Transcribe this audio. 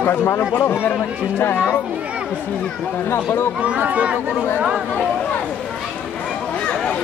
मालूम पड़ो मगरमच्छ जिंदा है किसी भी प्रकार ना बड़ो करो ना छोटो करो।